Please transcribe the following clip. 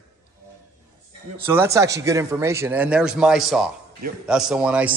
Yep. So that's actually good information. And there's my saw. Yep. That's the one I